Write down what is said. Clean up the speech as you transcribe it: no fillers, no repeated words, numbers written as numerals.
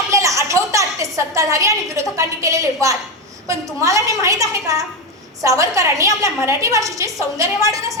आपल्याला आठवतात ते सत्ताधारी आणि विरोधकांनी केलेले वाद. पण तुम्हाला हे माहीत आहे का, सावरकरांनी आपल्या मराठी भाषेचे सौंदर्य वाढवण्यासाठी.